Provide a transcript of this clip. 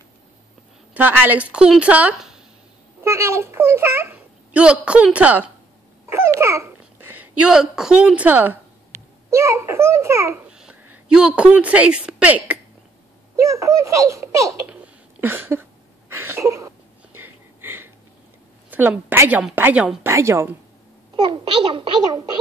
Tell Alex Kunta. Tell Alex Kunta. You a Kunta. Kunta. You a Kunta. You a Kunta. You a Kunte spick. You a Kunte spick. Tell him bam, bam, bam. Tell him bam, bam, bam.